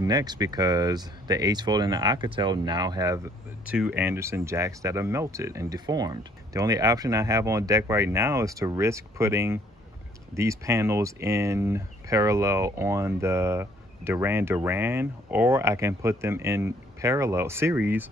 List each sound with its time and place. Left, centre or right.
0.0 s speech: centre
3.6 s speech: centre